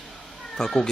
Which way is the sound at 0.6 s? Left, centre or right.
Centre.